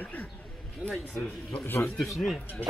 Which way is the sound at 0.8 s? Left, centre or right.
Right.